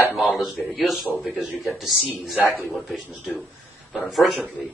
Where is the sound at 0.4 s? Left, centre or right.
Centre.